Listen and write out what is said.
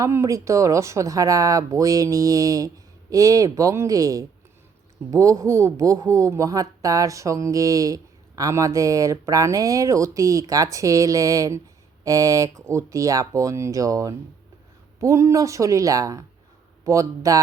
অমৃত রসধারা বয়ে নিয়ে এ বঙ্গে বহু বহু মহাত্মার সঙ্গে আমাদের প্রাণের অতি কাছে এলেন এক অতি আপনজন। পুণ্যসলিলা পদ্মা।